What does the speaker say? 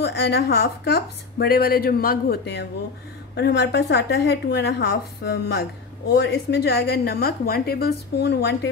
2.5 cups, बड़े वाले जो मग होते हैं वो, और हमारे पास आटा है 2.5 मग। और इसमें जाएगा नमक 1 टेबलस्पून, 1।